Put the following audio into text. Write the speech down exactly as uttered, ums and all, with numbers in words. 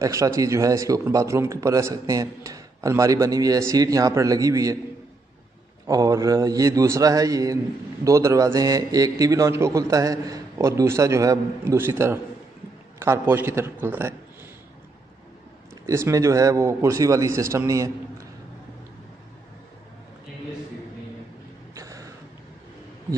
Extra चीज़ जो है इसके ऊपर बाथरूम के ऊपर रख सकते हैं। अलमारी बनी हुई है, सीट यहाँ पर लगी हुई है। और ये दूसरा है, ये दो दरवाजे हैं, एक टीवी लॉन्च को खुलता है और दूसरा जो है दूसरी तरफ कार पोर्च की तरफ खुलता है। इसमें जो है वो कुर्सी वाली सिस्टम नहीं है।